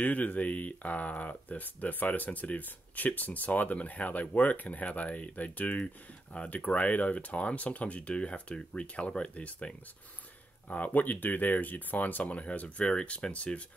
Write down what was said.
Due to the photosensitive chips inside them and how they work and how they do degrade over time, sometimes you do have to recalibrate these things. What you'd do there is you'd find someone who has a very expensive